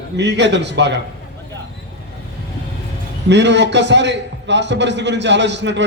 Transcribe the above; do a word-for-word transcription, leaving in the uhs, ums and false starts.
మీకే తెలుసు బాగా. మీరు ఒక్కసారి రాష్ట్ర పరిస్థితి గురించి ఆలోచించినటువంటి.